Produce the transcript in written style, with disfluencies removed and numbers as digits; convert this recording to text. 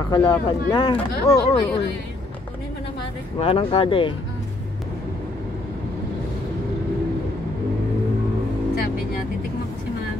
Nakalakad na. Oo. Kunin mo na, Mare. Maarangkada eh. Sabi niya, titikman ko si Mami.